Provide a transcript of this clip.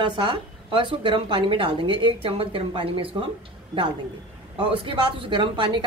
सा, और इसको गर्म पानी में डाल देंगे। 1 चम्मच गर्म पानी में इसको हम डाल देंगे और उसके बाद उस गर्म पानी का।